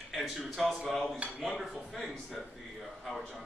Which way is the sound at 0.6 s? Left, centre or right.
Centre.